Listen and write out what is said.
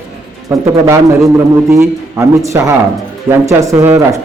पंतप्रधान नरेंद्र मोदी, अमित शहा यांच्यासह.